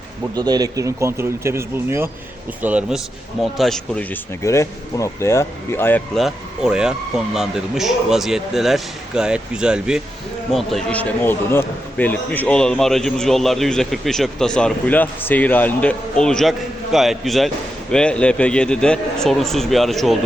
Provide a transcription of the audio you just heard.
Burada da elektronik kontrol ünitemiz bulunuyor. Ustalarımız montaj projesine göre bu noktaya bir ayakla oraya konumlandırılmış vaziyetteler. Gayet güzel bir montaj işlemi olduğunu belirtmiş olalım. Aracımız yollarda %45 yakıt tasarrufuyla seyir halinde olacak. Gayet güzel ve LPG'de de sorunsuz bir araç oldu.